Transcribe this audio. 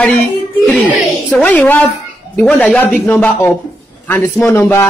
Carry 3. So when you have the one that you have big number up and the small number.